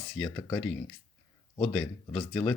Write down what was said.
Є така рівність. 1 розділити.